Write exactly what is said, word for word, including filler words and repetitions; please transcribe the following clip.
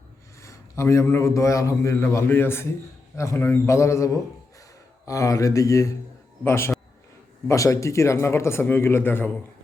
আমি আপনাকে দয়া আলহামদুলিল্লাহ ভালোই আছি। এখন আমি বাজারে যাব, আর এদিকে বাসা বাসায় কী কী রান্না করতেছে আমি ওইগুলো দেখাবো।